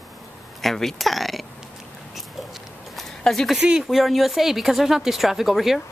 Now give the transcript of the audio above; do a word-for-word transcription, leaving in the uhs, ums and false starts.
Every time. As you can see, we are in U S A because there's not this traffic over here.